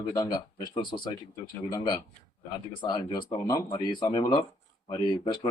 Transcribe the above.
విధంగా బెస్ట్ సొసైటీకి తోచిన విధంగా ఆర్థిక సహాయం చేస్తూ ఉన్నాం. మరి ఈ సమయంలో మరి బెస్ట్.